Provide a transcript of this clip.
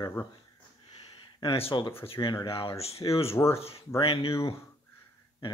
And I sold it for $300. It was worth brand new, and